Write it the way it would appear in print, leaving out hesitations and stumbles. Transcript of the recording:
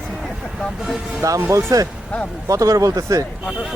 দাম বলছে? কত করে বলতেছে?